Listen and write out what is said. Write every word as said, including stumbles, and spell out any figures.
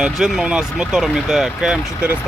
Джинма у нас з мотором іде К М чотириста.